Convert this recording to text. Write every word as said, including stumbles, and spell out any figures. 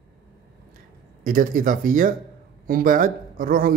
إعدادات إضافية، ومن بعد نروحوا.